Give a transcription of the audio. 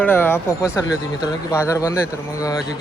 अफवा पसरली होती मित्रांनो की बाजार बंद आहे, तर मग जे.